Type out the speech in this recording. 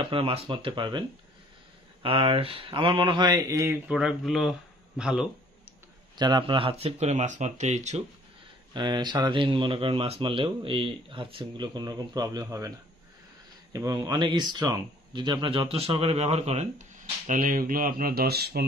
আপনারা মাছ মারতে পারবেন। আর আমার মনে হয় এই প্রোডাক্টগুলো ভালো, যারা আপনারা হাতছিপ করে মাছ মারতে ইচ্ছুক, সারাদিন মনে করেন মাছ মারলেও এই হাতছিপগুলো কোনো রকম প্রবলেম হবে না এবং অনেক স্ট্রং। যদি আপনারা যত্ন সহকারে ব্যবহার করেন তাহলে এগুলো আপনার 10-15